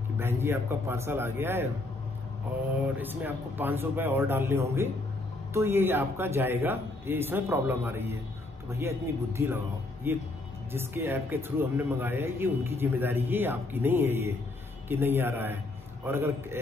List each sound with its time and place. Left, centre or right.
0.2 s speech: centre
3.0 s speech: centre